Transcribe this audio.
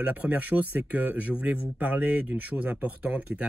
La première chose, c'est que je voulais vous parler d'une chose importante qui est